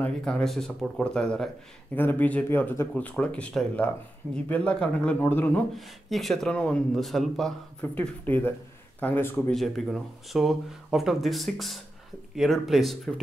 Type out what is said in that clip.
ಆಗಿ ಕಾಂಗ್ರೆಸ್ಸಿಗೆ ಸಪೋರ್ಟ್ ಕೊಡ್ತಾ ಇದ್ದಾರೆ. ಯಾಕಂದರೆ BJP ಅವ್ರ ಜೊತೆ ಕೂರಿಸ್ಕೊಳ್ಳೋಕೆ ಇಷ್ಟ ಇಲ್ಲ. ಇವೆಲ್ಲ ಕಾರಣಗಳು ನೋಡಿದ್ರೂ ಈ ಕ್ಷೇತ್ರನೂ ಒಂದು ಸ್ವಲ್ಪ 50-50 ಇದೆ ಕಾಂಗ್ರೆಸ್ಗೂ BJಪಿಗೂ. So out of this 6, ಎರಡು ಪ್ಲೇಸ್ 50.